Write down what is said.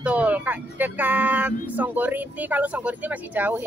Betul, Kak, dekat Songgoriti. Kalau Songgoriti masih jauh ya.